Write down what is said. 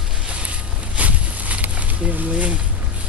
See, I'm leaning.